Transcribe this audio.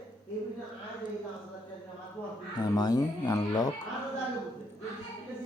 Mi unlock.